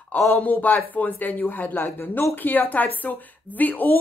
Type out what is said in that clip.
mobile phones, then you had like the Nokia type. So we all